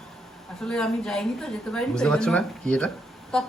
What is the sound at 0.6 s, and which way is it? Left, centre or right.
Speech, centre.